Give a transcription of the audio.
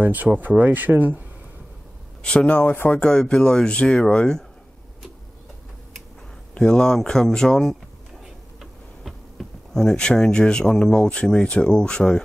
Into operation. So now if I go below zero, the alarm comes on and it changes on the multimeter also.